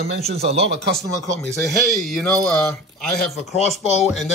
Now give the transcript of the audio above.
I mentioned a lot of customer call me, say, hey, you know, I have a crossbow and